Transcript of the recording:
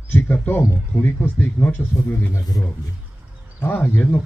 Čika Tomo, koliko ste ih noćas odveli na groblje? A, jednog.